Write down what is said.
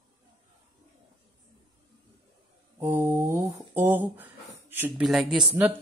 O, O should be like this, not.